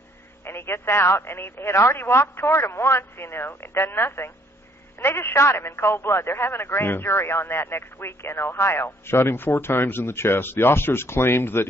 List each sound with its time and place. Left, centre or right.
0.5 s speech: left